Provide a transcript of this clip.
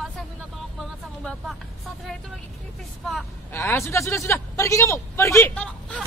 Saya minta tolong banget sama Bapak. Satria itu lagi kritis, Pak. Ah, sudah, sudah, sudah. Pergi kamu, pergi. Pak, tolong, Pak.